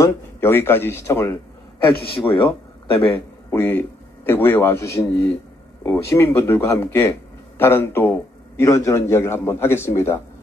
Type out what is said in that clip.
여기까지 시청을 해주시고요. 그다음에 우리 대구에 와주신 이 시민분들과 함께 다른 또 이런저런 이야기를 한번 하겠습니다.